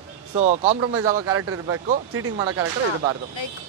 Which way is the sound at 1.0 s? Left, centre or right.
Right.